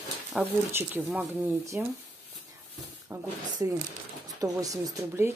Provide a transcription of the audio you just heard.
Огурчики в магните. Огурцы 180 рублей.